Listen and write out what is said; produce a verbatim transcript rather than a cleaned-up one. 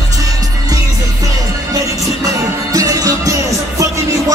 Me is a fan, ready to name, do they little dance, fucking you.